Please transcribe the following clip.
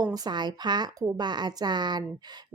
งสายพระครูบาอาจารย์